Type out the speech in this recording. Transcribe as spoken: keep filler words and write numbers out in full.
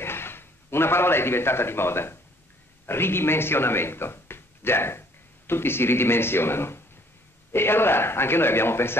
Una parola è diventata di moda. Ridimensionamento. Già, tutti si ridimensionano. E allora anche noi abbiamo pensato.